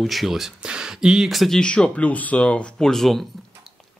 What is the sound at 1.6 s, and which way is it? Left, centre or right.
Speech, left.